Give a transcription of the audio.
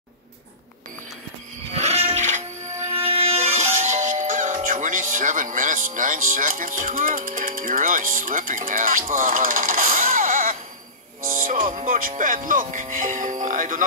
27 minutes, 9 seconds? You're really slipping now. So much bad luck. I do not.